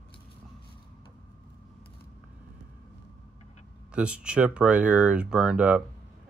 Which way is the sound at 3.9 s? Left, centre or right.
Centre.